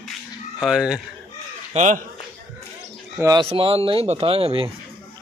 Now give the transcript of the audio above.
हाय, हाँ आसमान नहीं बताएं अभी।